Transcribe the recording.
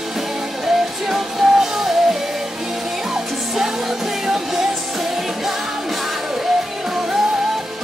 Can't let you go away, 'cause that would be a mistake. I'm not ready to run.